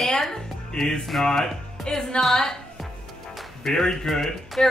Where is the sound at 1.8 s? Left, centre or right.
Centre.